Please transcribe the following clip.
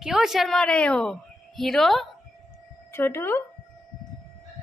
क्यों शर्मा रहे हो हीरो छोटू?